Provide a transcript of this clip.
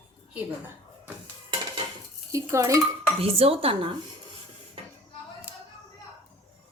हे बघा, ही कणिक भिजवताना.